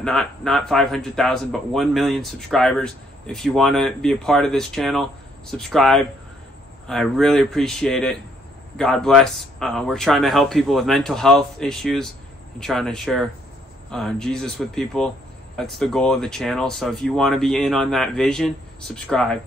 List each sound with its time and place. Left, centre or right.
0.0 s a man's voice: centre